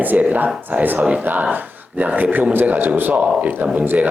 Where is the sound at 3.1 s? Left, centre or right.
Right.